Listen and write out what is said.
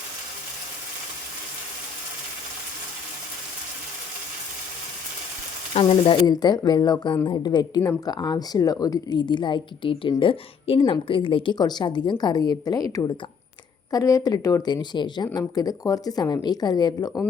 അങ്ങനെ ഇതിലത്തെ വെള്ളമൊക്കെ നന്നായിട്ട് വറ്റി നമുക്ക് ആവശ്യമുള്ള ഒരു രീതിയിലായി കിട്ടിയിട്ടുണ്ട്. ഇനി നമുക്ക് ഇതിലേക്ക് കുറച്ചധികം കറിവേപ്പില ഇട്ട് കൊടുക്കാം. കറിവേപ്പില ഇട്ട് കൊടുത്തതിന് ശേഷം നമുക്കിത് കുറച്ച് സമയം ഈ കറിവേപ്പില ഒന്ന്